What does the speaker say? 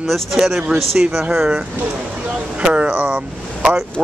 Miss Teddy receiving her artwork.